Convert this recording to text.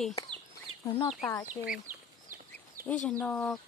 Nws noj tas ces ib zaug no.